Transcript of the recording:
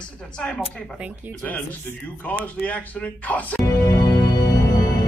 Accidents. I am okay, by the way. Thank you, Depends. Jesus. Did you cause the accident? Cause.